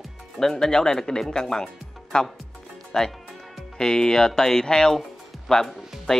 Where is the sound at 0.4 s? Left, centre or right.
Centre.